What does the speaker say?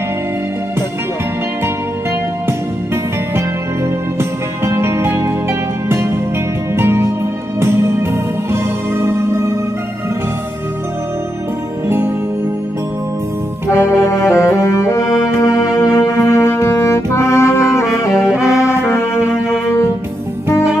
(no speech)